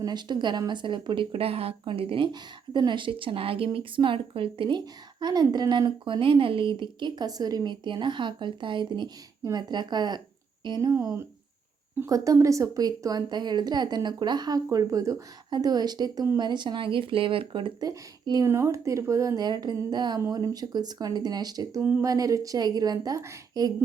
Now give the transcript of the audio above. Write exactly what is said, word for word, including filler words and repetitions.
ಸ್ಪೂನಷ್ಟು ಗರಂ ಮಸಾಲೆ ಪುಡಿ ಕೂಡ ಹಾಕ್ಕೊಂಡಿದ್ದೀನಿ. ಅದನ್ನು ಅಷ್ಟೇ ಚೆನ್ನಾಗಿ ಮಿಕ್ಸ್ ಮಾಡ್ಕೊಳ್ತೀನಿ. ಆನಂತರ ನಾನು ಕೊನೆಯಲ್ಲಿ ಇದಕ್ಕೆ ಕಸೂರಿ ಮೇಥಿಯನ್ನು ಹಾಕ್ಕೊಳ್ತಾ ಇದ್ದೀನಿ. ನಿಮ್ಮ ಹತ್ರ ಕ ಏನು ಕೊತ್ತಂಬರಿ ಸೊಪ್ಪು ಇತ್ತು ಅಂತ ಹೇಳಿದ್ರೆ ಅದನ್ನು ಕೂಡ ಹಾಕ್ಕೊಳ್ಬೋದು. ಅದು ಅಷ್ಟೇ ತುಂಬಾ ಚೆನ್ನಾಗಿ ಫ್ಲೇವರ್ ಕೊಡುತ್ತೆ. ಇಲ್ಲಿ ನೀವು ನೋಡ್ತಿರ್ಬೋದು, ಒಂದು ಎರಡರಿಂದ ಮೂರು ನಿಮಿಷ ಕುದಿಸ್ಕೊಂಡಿದ್ದೀನಿ ಅಷ್ಟೇ. ತುಂಬಾ ರುಚಿಯಾಗಿರುವಂಥ ಎಗ್.